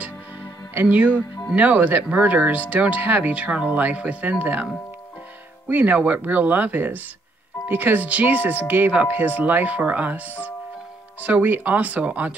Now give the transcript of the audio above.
And you know that murderers don't have eternal life within them. We know what real love is, because Jesus gave up his life for us. So we also ought